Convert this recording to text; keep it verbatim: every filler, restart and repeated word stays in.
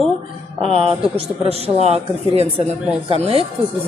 А, только что прошла конференция NetMall Connect. Вы